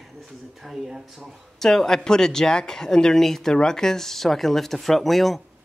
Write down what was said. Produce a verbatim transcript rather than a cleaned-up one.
This is a tiny axle. So I put a jack underneath the Rukkus so I can lift the front wheel.